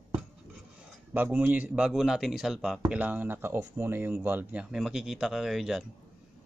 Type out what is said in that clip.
Bago natin isalpak, kailangan naka-off muna yung valve niya. May makikita kayo dyan.